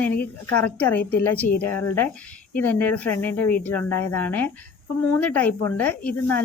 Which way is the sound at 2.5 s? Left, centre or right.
Centre.